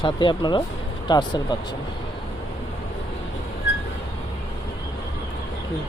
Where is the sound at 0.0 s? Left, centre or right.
Centre.